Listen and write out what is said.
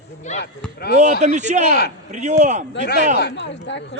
Влад, браво. О, до м'яча! Прийом! Віддав! Маш, дай.